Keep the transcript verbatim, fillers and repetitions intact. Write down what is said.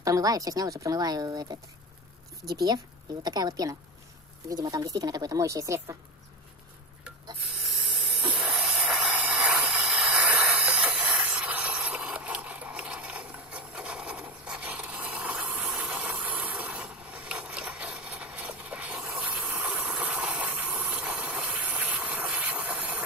Промываю, все снял уже, промываю этот ди пи эф, и вот такая вот пена. Видимо, там действительно какое-то моющее средство.